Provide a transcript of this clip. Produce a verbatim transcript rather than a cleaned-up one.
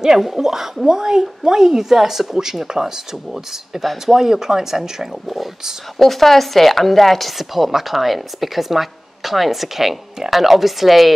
Yeah, wh- why, why are you there supporting your clients towards events? Why are your clients entering awards? Well, firstly, I'm there to support my clients because my clients are king. Yeah. And obviously,